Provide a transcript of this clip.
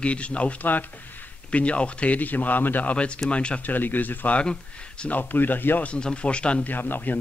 Exegetischen Auftrag. Ich bin ja auch tätig im Rahmen der Arbeitsgemeinschaft für religiöse Fragen. Es sind auch Brüder hier aus unserem Vorstand, die haben auch hier